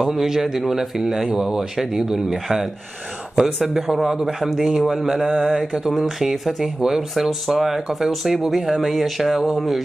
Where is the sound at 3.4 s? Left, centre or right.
Centre.